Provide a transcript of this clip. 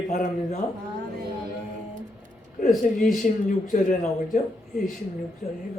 바랍니다. 아멘. 그래서 26절에 나오죠. 26절.